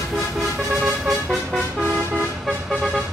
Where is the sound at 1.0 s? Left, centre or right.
Centre.